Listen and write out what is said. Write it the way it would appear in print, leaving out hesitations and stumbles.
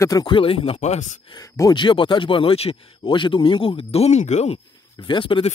Fica tranquilo aí, na paz. Bom dia, boa tarde, boa noite. Hoje é domingo, domingão, véspera de